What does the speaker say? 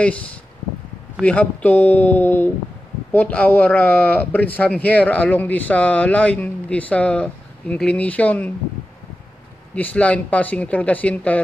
We have to put our bridge hand here along this line, this inclination, this line passing through the center.